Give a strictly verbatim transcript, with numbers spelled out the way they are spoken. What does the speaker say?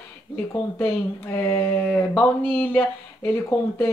Ele contém é, baunilha, ele contém